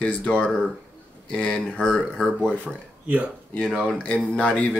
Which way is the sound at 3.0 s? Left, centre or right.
Right.